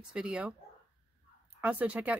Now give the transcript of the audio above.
Video. Also, check out